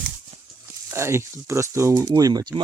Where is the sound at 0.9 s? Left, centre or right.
Right.